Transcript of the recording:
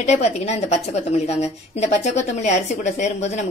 பார்த்தீங்கன்னா இந்த பச்சை கொத்தமல்லி தாங்க. இந்த பச்சை கொத்தமல்லி அரிசி கூட சேரும்போது நமக்கு